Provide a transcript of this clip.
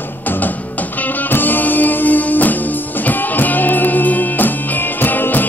(no speech)